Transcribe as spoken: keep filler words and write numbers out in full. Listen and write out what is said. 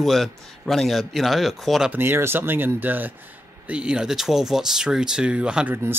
Were running a, you know, a quad up in the air or something, and uh, you know, the twelve watts through to a hundred and